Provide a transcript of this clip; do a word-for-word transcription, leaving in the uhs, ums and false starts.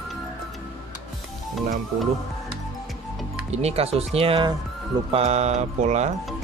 enam puluh. Ini kasusnya lupa pola.